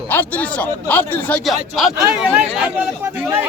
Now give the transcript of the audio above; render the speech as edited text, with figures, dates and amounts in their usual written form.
3800, 3800 3800।